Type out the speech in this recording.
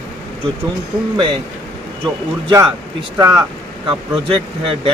जो चुंगथुंग में जो ऊर्जा तिस्टा का प्रोजेक्ट है,